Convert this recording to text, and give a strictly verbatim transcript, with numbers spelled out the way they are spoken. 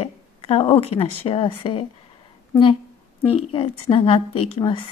が大きな幸せ、ね、につながっていきます。